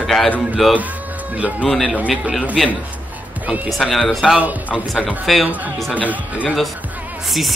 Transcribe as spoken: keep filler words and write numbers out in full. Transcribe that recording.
Sacar un vlog los lunes, los miércoles, los viernes. Aunque salgan atrasados, aunque salgan feos, aunque salgan haciendo. Si.